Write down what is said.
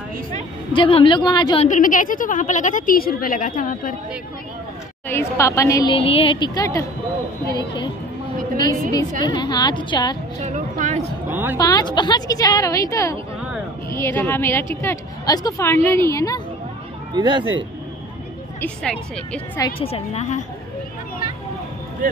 जब हम लोग वहाँ जौनपुर में गए थे तो वहाँ पर लगा था 30 रुपये लगा था वहाँ पर। इस पापा ने ले लिए है टिकट, ये देखिए 20-20 के हैं। हाँ तो चार, चलो पाँच पाँच पाँच की चार, वही तो। ये रहा मेरा टिकट। और इसको फाड़ना नहीं है ना, इधर से इस साइड से चलना है।